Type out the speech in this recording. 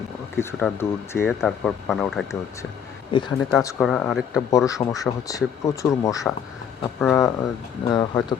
কিছুটা দূর যেয়ে তারপর পানা উঠাইতে হচ্ছে। এখানে কাজ করা আরেকটা বড় সমস্যা হচ্ছে প্রচুর মশা। আপনারা হয়তো।